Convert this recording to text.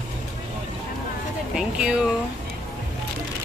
Thank you.